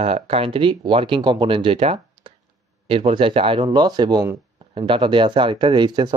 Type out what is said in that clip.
কারেন্টেরই working component যেটা। এরপরে চাইছে আয়রন লস এবং ডাটা দেওয়া আছে আরেকটা রেজিস্ট্যান্স।